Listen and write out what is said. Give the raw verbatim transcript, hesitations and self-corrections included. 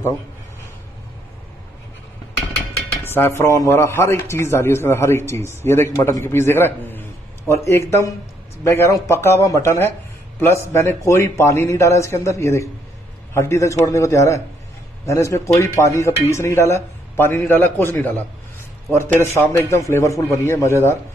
बताऊं, सैफरॉन वगैरह हर एक चीज डाली है इसके अंदर, हर एक चीज। ये देख मटन के पीस देख रहा है, और एकदम मैं कह रहा हूँ पका हुआ मटन है, प्लस मैंने कोई पानी नहीं डाला इसके अंदर। ये देख हड्डी तक छोड़ने को तैयार है, मैंने इसमें कोई पानी का पीस नहीं डाला, पानी नहीं डाला, कुछ नहीं डाला, और तेरे सामने एकदम फ्लेवरफुल बनी है, मजेदार।